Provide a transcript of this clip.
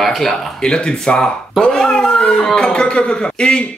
Klar. Eller din far. Kom, kom, kom, kom, kom. 1,